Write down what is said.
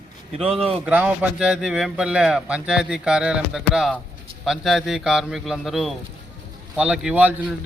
ఈరోజు గ్రామ పంచాయతీ వేంపల్లె పంచాయతీ కార్యాలయం దగ్గర పంచాయతీ కార్మికులందరూ వాళ్ళకి ఇవ్వాల్సిన.